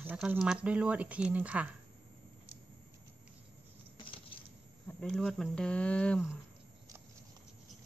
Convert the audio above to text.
แล้วก็มัดด้วยลวดอีกทีนึงค่ะ มัดด้วยลวดเหมือนเดิม